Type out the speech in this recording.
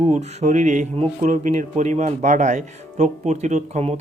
গুড় শরীরে হিমোগ্লোবিনের পরিমাণ বাড়ায়, রোগ প্রতিরোধ ক্ষমতা।